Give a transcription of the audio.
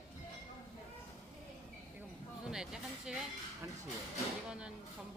이건 무슨 회지? 한치회? 한치회. 이거는 전복.